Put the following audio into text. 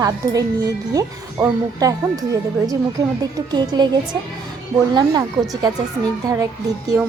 হাত ধরে নিয়ে গিয়ে ওর মুখটা এখন ধুয়ে দেবে। ওই যে মুখের মধ্যে একটু কেক লেগেছে, বললাম না কচি কাঁচা স্নিগ্ধার এক দ্বিতীয়।